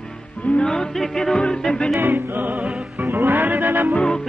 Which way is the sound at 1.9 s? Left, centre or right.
Right.